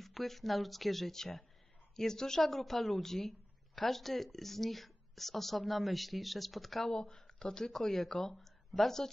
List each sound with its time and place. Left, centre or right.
0.0 s speech: centre
6.9 s speech: left
7.7 s speech: centre